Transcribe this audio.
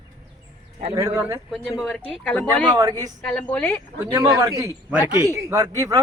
പേര് പറഞ്ഞേ? കുഞ്ഞമ്മ വർക്കി. കുഞ്ഞമ്മ വർഗീസ്. കലമ്പോലി. കുഞ്ഞമ്മ വർക്കി. വർക്കി. വർക്കി.